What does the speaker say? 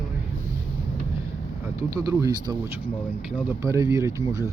А тут другий ставочок маленький. Треба перевірити, може.